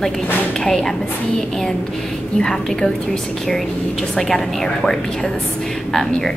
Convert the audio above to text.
Like a UK embassy, and you have to go through security just like at an airport because you're